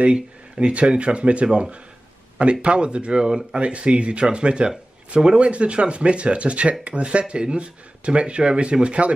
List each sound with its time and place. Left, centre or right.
0.0 s speech: right